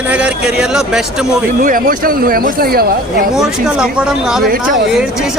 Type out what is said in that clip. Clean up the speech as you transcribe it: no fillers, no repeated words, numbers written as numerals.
గారి కెరియర్ లో best movie. నువ్వు ఎమోషనల్ అయ్యావా? ఎమోషనల్ అవ్వడం కాదు, ఏడ్చేసి.